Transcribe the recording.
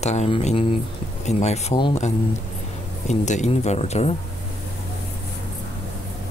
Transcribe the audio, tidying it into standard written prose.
Time in my phone and in the inverter.